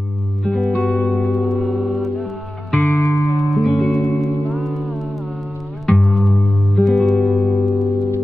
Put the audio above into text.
(no speech)